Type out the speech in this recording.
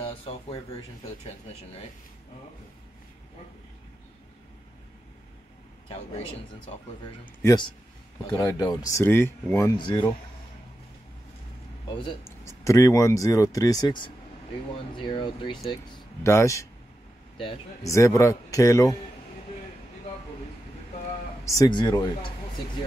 Software version for the transmission, right? Oh, okay. Calibrations and software version? Yes. Okay, write down 310. What was it? 31036 31036 dash dash Zebra Kilo 608. 60.